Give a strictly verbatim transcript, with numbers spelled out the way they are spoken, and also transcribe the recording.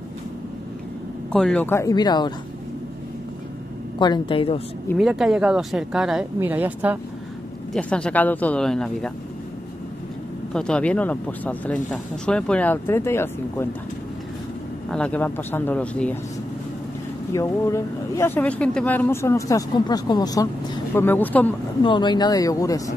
Con lo y mira ahora. cuarenta y dos. Y mira que ha llegado a ser cara, ¿eh? Mira, ya está. Ya están sacando todo en Navidad. Pero todavía no lo han puesto al treinta. Lo suelen poner al treinta y al cincuenta. A la que van pasando los días. Yogur. Ya sabéis, gente más hermosa, nuestras compras como son. Pues me gusta... No, no hay nada de yogures.